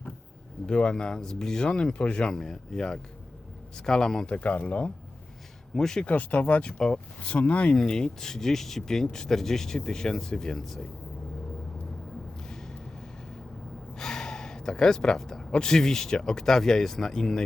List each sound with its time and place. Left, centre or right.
0.7 s speech: centre
2.3 s speech: centre
4.3 s speech: left
5.7 s speech: centre
6.1 s speech: left
7.2 s speech: left
7.8 s speech: centre
12.4 s a sound: centre
13.9 s speech: centre